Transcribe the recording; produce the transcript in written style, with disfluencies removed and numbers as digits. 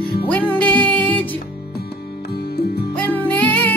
We need you. We need.